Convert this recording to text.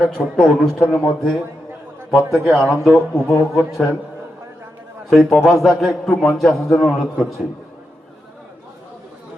ছোট্ট অনুষ্ঠানের মধ্যে প্রত্যেকে আনন্দ উপভোগ করছেন। সেই প্রভাস দাকে একটু মঞ্চে আসার জন্য অনুরোধ করছি।